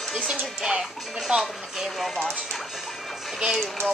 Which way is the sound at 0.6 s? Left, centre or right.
Centre.